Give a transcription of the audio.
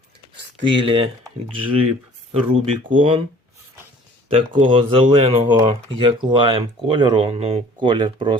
В стилі Jeep Rubicon. Такого зеленого, як лайм, кольору. Ну, колір просто.